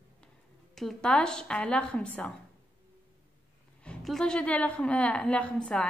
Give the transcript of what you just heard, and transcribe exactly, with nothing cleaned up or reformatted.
ثلاثطاش على خمسة. ثلاثطاش هادي على خم... على خمسة.